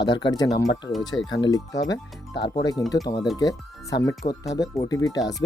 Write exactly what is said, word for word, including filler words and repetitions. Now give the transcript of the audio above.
আধার card যে নাম্বারটা রয়েছে এখানে লিখতে হবে। তারপরে কিন্তু তোমাদেরকে সাবমিট করতে হবে, ওটিপিটা আসবে।